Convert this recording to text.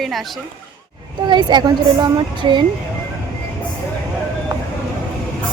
Train আসে। তো guys, এখন চলে এলো আমার ট্রেন।